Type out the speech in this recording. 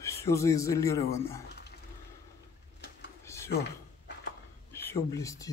Все заизолировано. Все блестит.